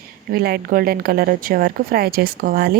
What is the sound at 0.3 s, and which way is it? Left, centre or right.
Speech, right.